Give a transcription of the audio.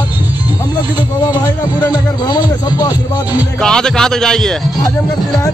हम लोग की तो शोभा बढ़ाएगा, पूरे नगर भ्रमण में सबको आशीर्वाद मिलेगा। कहाँ से कहाँ तक जाएगी? आजमगढ़ तिराहे।